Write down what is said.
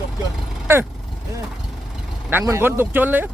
ตกจน ดังเหมือนคนตกจนเลย